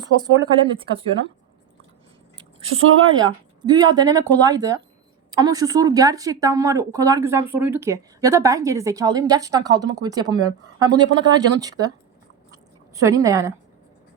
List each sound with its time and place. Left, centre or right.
0.0 s a woman's voice: centre
3.1 s a woman's voice: centre
12.9 s a woman's voice: centre